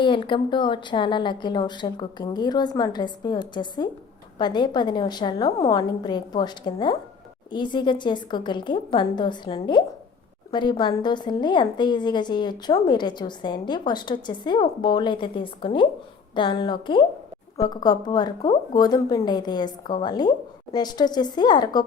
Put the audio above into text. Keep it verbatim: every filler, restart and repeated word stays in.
Welcome to our channel Akhil home style cooking. ఈరోజు మన recipe వచ్చేసి పదే పది నిమిషాల్లో మార్నింగ్ బ్రేక్ఫాస్ట్ కింద ఈజీగా చేసుకోగలిగే బందోసలు అండి. మరి బందోసల్ని ఎంత ఈజీగా చేయొచ్చో మీరే చూసేయండి. ఫస్ట్ వచ్చేసి ఒక బౌల్ అయితే తీసుకుని దానిలోకి ఒక కప్పు వరకు గోధుమ పిండి అయితే వేసుకోవాలి. నెక్స్ట్ వచ్చేసి అరకప్పు.